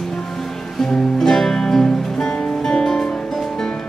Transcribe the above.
(no speech)